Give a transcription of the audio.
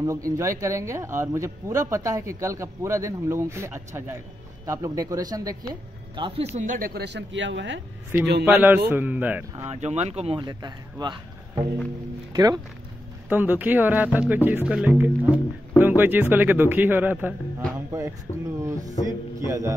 हम लोग एंजॉय करेंगे और मुझे पूरा पता है कि कल का पूरा दिन हम लोगों के लिए अच्छा जाएगा। तो आप लोग डेकोरेशन देखिए, काफी सुंदर डेकोरेशन किया हुआ है, सिंपल और सुंदर, हाँ, जो मन को मोह लेता है। वाह। किरण, तुम दुखी हो रहा था कोई चीज को लेके? तुम कोई चीज को लेके दुखी हो रहा था? हाँ, हमको एक्सक्लूसिव किया जा।